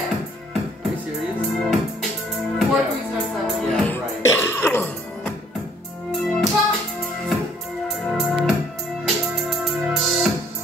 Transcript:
Are you serious? 4 3 7 7. Yeah, right.